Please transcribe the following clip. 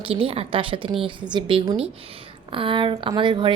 কিনে, আর তার সাথে নিয়ে এসেছে বেগুনি। আর আমাদের ঘরে।